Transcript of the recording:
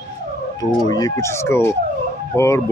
तो ये कुछ इसका और।